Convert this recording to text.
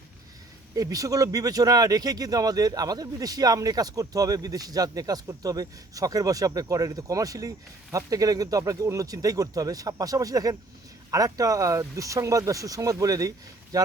এই বিষয়গুলো বিবেচনা রেখে কিন্তু আমাদের আমাদের বিদেশি আম নিয়ে কাজ করতে হবে, বিদেশি জাত নিয়ে কাজ করতে হবে। শখের বসে আপনি করেন, কিন্তু কমার্শিয়ালি ভাবতে গেলে কিন্তু আপনাকে অন্য চিন্তাই করতে হবে। পাশাপাশি দেখেন আর একটা দুঃসংবাদ বা সুসংবাদ বলে দিই, যারা।